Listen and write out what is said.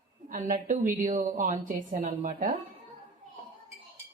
అన్నట్టు video on చేశాను అనమాట.